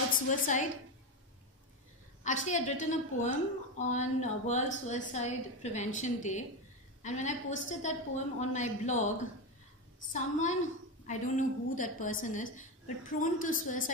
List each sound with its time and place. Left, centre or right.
0.3 s a woman's voice: left
2.2 s a woman's voice: left
10.1 s a woman's voice: left